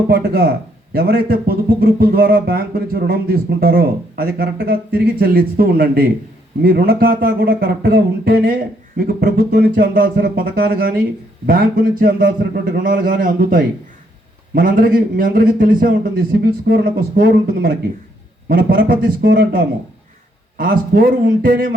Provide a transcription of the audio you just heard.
పాటుగా ఎవరైతే పొదుపు గ్రూపుల ద్వారా బ్యాంకు నుంచి రుణం తీసుకుంటారో అది కరెక్ట్గా తిరిగి చెల్లిస్తూ ఉండండి. మీ రుణ ఖాతా కూడా కరెక్ట్గా ఉంటేనే మీకు ప్రభుత్వం నుంచి అందాల్సిన పథకాలు కానీ బ్యాంకు నుంచి అందాల్సినటువంటి రుణాలు కానీ అందుతాయి. మీ అందరికీ తెలిసే ఉంటుంది, సిబిల్ స్కోర్ అని ఒక స్కోర్ ఉంటుంది మనకి, మన పరపతి స్కోర్ అంటాము. ఆ స్కోర్ ఉంటేనే.